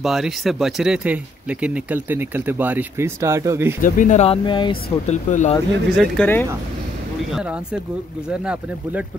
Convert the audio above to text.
बारिश से बच रहे थे लेकिन निकलते निकलते बारिश फिर स्टार्ट हो गई। जब भी नारान में आए इस होटल पर लाजमी विजिट करें। नारान से गुजरना अपने बुलेट।